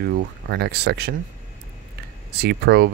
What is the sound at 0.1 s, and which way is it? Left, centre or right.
Speech, right.